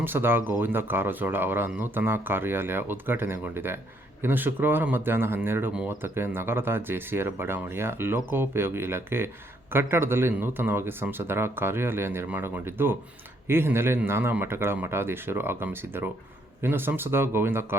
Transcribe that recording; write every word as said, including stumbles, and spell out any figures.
ಸಂಸದ ಗೋವಿಂದ ಕಾರಜೋಳ ಅವರ ನೂತನ ಕಾರ್ಯಾಲಯ ಉದ್ಘಾಟನೆಗೊಂಡಿದೆ. ಇನ್ನು ಶುಕ್ರವಾರ ಮಧ್ಯಾಹ್ನ ಹನ್ನೆರಡು ಮೂವತ್ತಕ್ಕೆ ನಗರದ ಜೆಸಿಆರ್ ಬಡಾವಣೆಯ ಲೋಕೋಪಯೋಗಿ ಇಲಾಖೆ ಕಟ್ಟಡದಲ್ಲಿ ನೂತನವಾಗಿ ಸಂಸದರ ಕಾರ್ಯಾಲಯ ನಿರ್ಮಾಣಗೊಂಡಿದ್ದು, ಈ ಹಿನ್ನೆಲೆ ನಾನಾ ಮಠಗಳ ಮಠಾಧೀಶರು ಆಗಮಿಸಿದ್ದರು. ಇನ್ನು ಸಂಸದ ಗೋವಿಂದ.